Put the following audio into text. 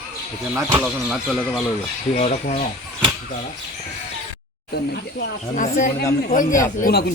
এটা না পেলে না পেলে তো ভালো হইব। ওটা কোনো আছে।